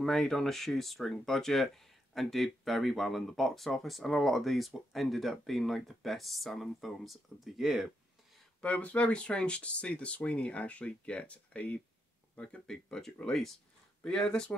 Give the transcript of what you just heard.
Made on a shoestring budget and did very well in the box office, and a lot of these ended up being like the best-selling films of the year. But it was very strange to see The Sweeney actually get a big budget release. But yeah, this one.